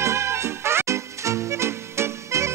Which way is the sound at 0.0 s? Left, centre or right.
Right.